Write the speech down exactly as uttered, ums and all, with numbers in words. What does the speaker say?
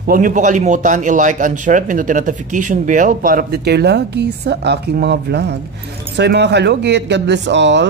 Huwag niyo po kalimutan i-like and share, pindutin notification bell para update kayo lagi sa aking mga vlog. So yung mga kalugit, God bless all.